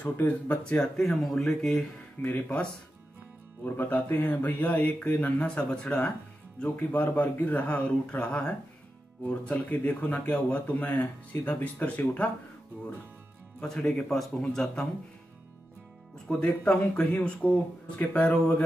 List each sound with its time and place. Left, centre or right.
0.2 s a man's voice: left
0.7 s speech: centre
2.2 s a man's voice: left
6.6 s a man's voice: left
13.6 s speech: centre
16.3 s a man's voice: centre